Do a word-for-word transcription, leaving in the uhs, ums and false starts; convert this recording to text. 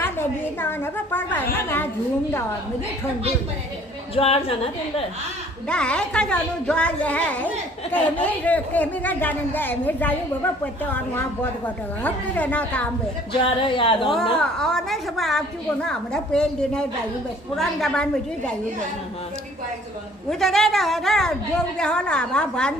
नदी न न पर्व ना झुम द मुझे ठंडू। ज्वार जाना तेरे। ना है का जानु ज्वार ये है केमी केमी का जाने दे एमी जायु बाबा पत्ते और वहाँ बहुत गट किन ना काम बे। ज्वार याद आउन। अ नै सब आप चुको ना हमरा पेल दिन जायु बे पुरान जमान में जी जायु बे। उधर ना ना जो बेहला बा भान।